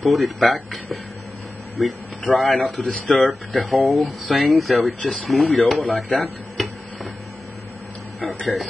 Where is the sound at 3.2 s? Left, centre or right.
Centre.